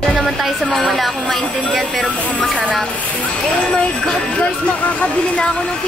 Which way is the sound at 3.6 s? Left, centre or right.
Left.